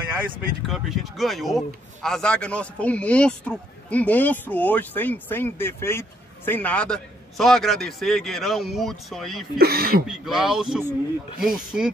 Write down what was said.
Ganhar esse meio de campo, a gente ganhou. A zaga nossa foi um monstro hoje, sem defeito, sem nada. Só agradecer, Gueirão, Hudson aí, Felipe, Glaucio, Mussum.